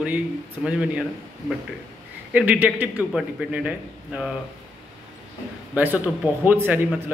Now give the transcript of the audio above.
समझ में नहीं आ रहा, बट एक डिटेक्टिव के ऊपर डिपेंडेंट है। वैसे तो बहुत सारी।